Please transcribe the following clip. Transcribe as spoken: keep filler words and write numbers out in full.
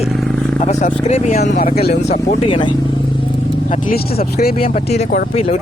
അപ്പോൾ സബ്സ്ക്രൈബ് ചെയ്യാനൊന്നും മറക്കല്ലേ, ഒന്ന് സപ്പോർട്ട് ചെയ്യണേ. At least subscribe ചെയ്യാൻ പറ്റിയില്ലേ കുഴപ്പമില്ല.